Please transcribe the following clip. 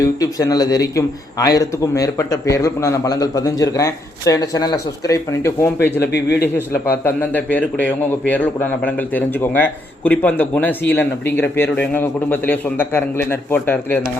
YouTube சேனலில் இது வரைக்கும் 1000க்கும் மேற்பட்ட பேர்களுக்கு நான் பலங்கள் பதிஞ்சிருக்கிறேன். ஸோ என்னோட சேனலை சப்ஸ்கிரைப் பண்ணிவிட்டு ஹோம் பேஜில் போய் வீடியோஸில் பார்த்து அந்தந்த பேருக்குடையவங்க உங்கள் பேர்களுக்குடான பலங்கள் தெரிஞ்சுக்கோங்க. குறிப்பாக அந்த குணசீலன் அப்படிங்கிற பேருடையவங்க உங்கள் குடும்பத்திலேயே சொந்தக்காரங்களே நட்போட்டாரத்திலே இருந்தாங்க.